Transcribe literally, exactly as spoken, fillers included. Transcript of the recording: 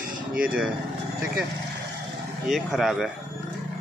ये जो है, ठीक है, ये ख़राब है।